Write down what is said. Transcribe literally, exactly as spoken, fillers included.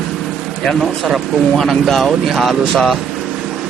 Yan no, sarap kumuha ng dahon, ihalo sa.